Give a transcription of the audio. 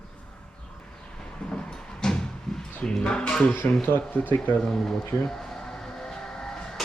Şimdi kurşunu taktı. Tekrardan bir bakıyor.